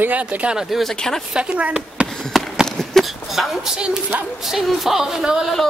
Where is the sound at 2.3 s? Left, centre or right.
Centre.